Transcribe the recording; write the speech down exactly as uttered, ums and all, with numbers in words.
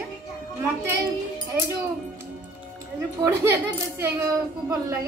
ମତେ ଏଇ ଯୋଉ ଏଇ ଯୋଉ ପୋଡ଼ା ଯେତେ ବେଶୀ ଭଲ ଲାଗେ।